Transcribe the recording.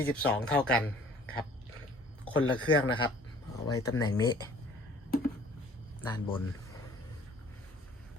22 เท่ากันครับ คนละเครื่องนะครับ เอาไว้ตำแหน่งนี้ ด้านบน